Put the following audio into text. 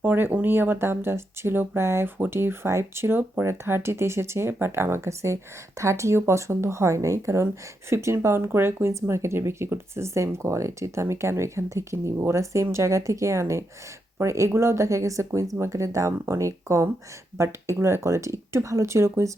পরে উনি আবার দাম যাচ্ছিল প্রায় 45 ছিল, পরে 30-তে এসেছে। বাট আমার কাছে 30ও পছন্দ হয় নাই, কারণ 15 পাউন্ড করে কুইন্স মার্কেটে বিক্রি করতেছে সেম কোয়ালিটি, তো আমি কেন এখান থেকে নিব? ওরা সেম জায়গা থেকে আনে। পরে এগুলোও দেখা গেছে কুইন্স মার্কেটের দাম অনেক কম, বাট এগুলোর কোয়ালিটি একটু ভালো ছিল কুইন্স।